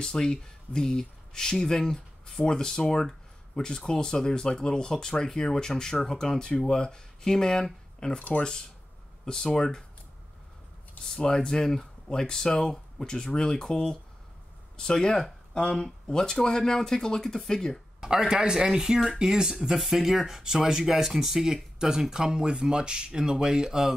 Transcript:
Obviously, the sheathing for the sword, which is cool. So there's like little hooks right here, which I'm sure hook onto He-Man. And of course, the sword slides in like so, which is really cool. So yeah, let's go ahead now and take a look at the figure. All right, guys, and here is the figure. So as you guys can see, it doesn't come with much in the way of